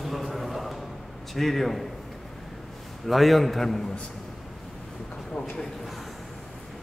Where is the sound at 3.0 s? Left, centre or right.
Centre.